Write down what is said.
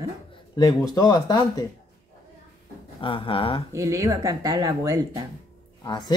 Le gustó bastante. Ajá. Y le iba a cantar la vuelta. ¿Ah, sí?